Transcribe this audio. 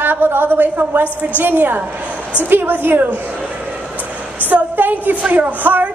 Traveled all the way from West Virginia to be with you. So thank you for your heart.